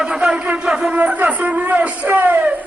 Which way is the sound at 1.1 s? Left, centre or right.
Right.